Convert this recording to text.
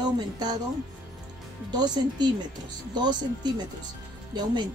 Aumentado 2 centímetros, 2 centímetros de aumento.